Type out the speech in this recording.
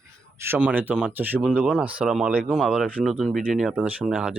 সম্মানিত মাছ চাষি বন্ধুগণ, আসসালামু আলাইকুম। আবার একটি নতুন ভিডিও নিয়ে আপনাদের সামনে হাজির।